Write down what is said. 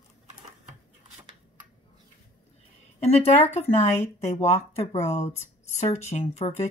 In the dark of night, they walked the roads, searching for